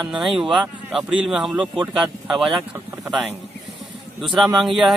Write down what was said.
नहीं हुआ तो अप्रैल में हम लोग कोर्ट का दरवाजा खटखटाएंगे। दूसरा मांग यह है।